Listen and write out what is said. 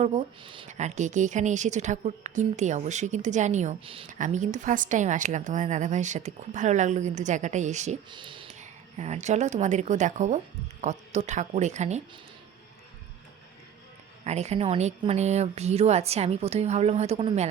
করবো। আর কে কে এখানে এসেছো ঠাকুর কিনতে অবশ্যই কিন্তু জানিও। আমি কিন্তু ফার্স্ট টাইম আসলাম তোমাদের দাদাভাইয়ের সাথে, খুব ভালো লাগলো কিন্তু জায়গাটায় এসে। আর চলো তোমাদেরকেও দেখাবো কত ঠাকুর এখানে। আর এখানে অনেক মানে ভিড়ও আছে। আমি প্রথমে ভাবলাম হয়তো কোনো মেলা।